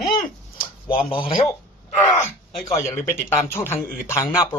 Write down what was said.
วอร์มรอแล้ว แล้วก็อย่าลืมไปติดตามช่องทางอื่นทางหน้าโปร